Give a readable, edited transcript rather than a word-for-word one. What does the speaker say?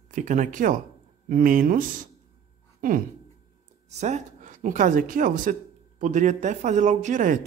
Ficando aqui, ó, menos 1, certo? No caso aqui, ó, você poderia até fazer logo direto.